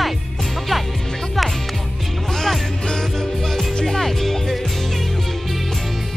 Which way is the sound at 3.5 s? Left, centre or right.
Centre.